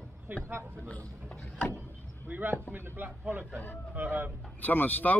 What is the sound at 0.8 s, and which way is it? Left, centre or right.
Speech, left.